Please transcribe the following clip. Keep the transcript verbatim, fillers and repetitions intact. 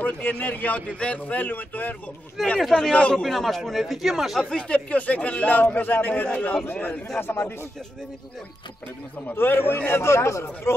Πρώτη ενέργεια ότι δεν θέλουμε το έργο. Δεν ήρθαν οι άνθρωποι να μας πούνε, δικοί μας. Αφήστε ποιος έκανε λάθος, ποιος δεν έκανε λάθος. Το έργο είναι εδώ τώρα.